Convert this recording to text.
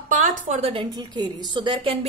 Path for the dental caries. So there can be